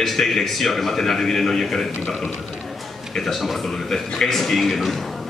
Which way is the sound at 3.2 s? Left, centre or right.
Centre.